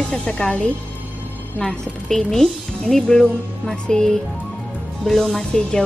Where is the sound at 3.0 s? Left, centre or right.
Centre.